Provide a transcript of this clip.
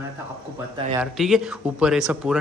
था, आपको पता है यार, ठीक है। ऊपर ऐसा पूरा।